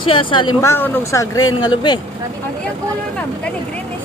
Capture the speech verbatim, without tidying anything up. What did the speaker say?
Siya sa limbaon ug sa green nga lubi. Ang iyang color, ma'am, kani green.